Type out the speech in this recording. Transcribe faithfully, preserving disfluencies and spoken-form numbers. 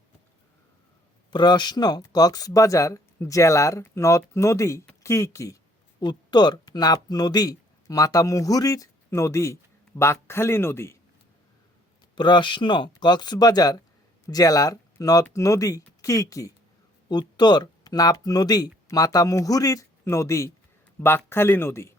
প্রশ্ন, কক্সবাজার জেলার নদ নদী কি কি? উত্তর, নাফ নদী, মাতামুহুরীর নদী, বাঁকখালী নদী। প্রশ্ন, কক্সবাজার জেলার নদ নদী কি কি? উত্তর, নাফ নদী, মাতামুহুরীর নদী, বাঁকখালী নদী।